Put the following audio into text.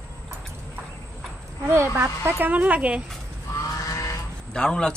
আরে ভাতটা কেমন লাগে? দারুণ লাগছে।